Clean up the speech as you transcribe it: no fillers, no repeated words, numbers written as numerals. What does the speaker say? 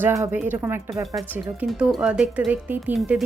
হবে, এরকম একটা ব্যাপার ছিল। কিন্তু দেখতে দেখতেই 3টে দিন।